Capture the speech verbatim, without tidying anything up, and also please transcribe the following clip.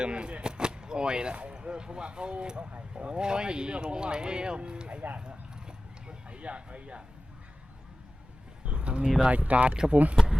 ม ค่อยละ โอ้ยลงแล้ว ทางนี้รายการครับผม